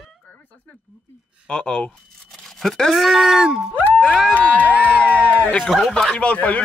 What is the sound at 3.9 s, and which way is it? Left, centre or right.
Speech, centre.